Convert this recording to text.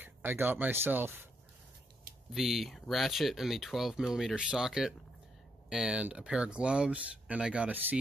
I got myself the ratchet and the 12mm socket and a pair of gloves, and I got a C.